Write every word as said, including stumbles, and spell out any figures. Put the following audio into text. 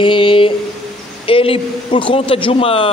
E ele, por conta de uma